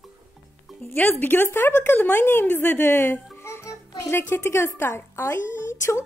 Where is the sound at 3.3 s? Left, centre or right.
Left.